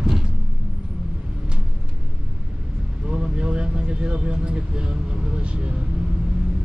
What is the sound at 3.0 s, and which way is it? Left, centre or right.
Vehicle, right.